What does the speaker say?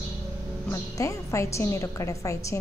ಮತ್ತು 5 ಚೈನ್ ಇರೋ ಕಡೆ 5 ಚೈನ್.